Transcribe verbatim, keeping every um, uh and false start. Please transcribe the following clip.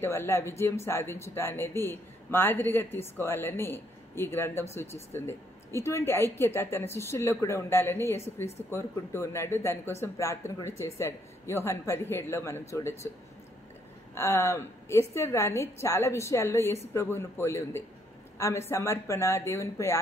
వల్ల విజయం సాధించుట అనేది మాదిరిగా తీసుకోవాలని ఈ గ్రంథం సూచిస్తుంది. ఇటువంటి ఐక్యత తన శిష్యుల్లో కూడా ఉండాలని యేసుక్రీస్తు కోరుకుంటూ ఉన్నాడు. దానికోసం ప్రార్థన కూడా చేశాడు. యోహాన్ పదిహేడులో మనం చూడొచ్చు. ఎస్తేర్ రాణి చాలా విషయాల్లో యేసు ప్రభువును పోలి ఉంది. ఆమె సమర్పణ, దేవునిపై.